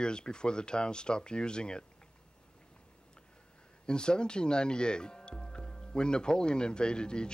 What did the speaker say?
Years before the town stopped using it. In 1798, when Napoleon invaded Egypt,